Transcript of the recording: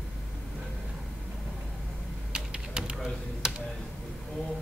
Same process as before.